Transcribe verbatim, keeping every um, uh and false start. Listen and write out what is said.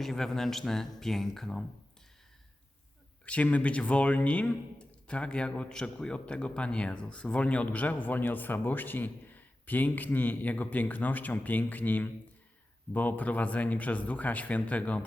I wewnętrzne piękno. Chciejmy być wolni, tak jak oczekuje od tego Pan Jezus. Wolni od grzechu, wolni od słabości, piękni Jego pięknością, piękni, bo prowadzeni przez Ducha Świętego.